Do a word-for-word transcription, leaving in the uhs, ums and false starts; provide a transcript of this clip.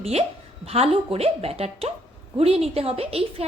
দিয়ে ভালো করে ব্যাটারটা ঘুরিয়ে নিতে হবে। এই।